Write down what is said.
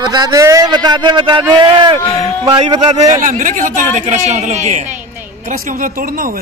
बता दे, बता दे, बता दे भाई, बता दे। पहले अंदर क्या सोचा करते क्रश का मतलब क्या है? नहीं, नहीं, क्रश का मतलब तोड़ना होगा।